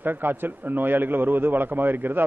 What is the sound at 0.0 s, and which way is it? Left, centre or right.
A man's voice, right.